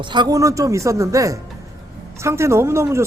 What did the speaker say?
사고는 좀 있었는데 상태 너무너무 좋습니다.